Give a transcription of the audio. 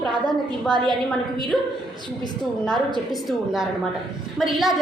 ప్రాధాన్యత ఇవ్వాలి అని మనకు వీరు చూపిస్తూ ఉన్నారు, చెప్పిస్తూ ఉన్నారనమాట. మరి ఇలా.